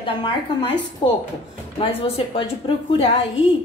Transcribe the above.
Da marca Mais Coco, mas você pode procurar aí.